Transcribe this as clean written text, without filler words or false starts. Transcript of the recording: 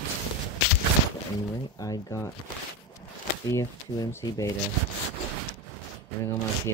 But anyway, I got BF2MC beta running on my